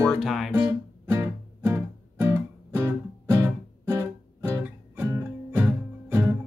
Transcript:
Times.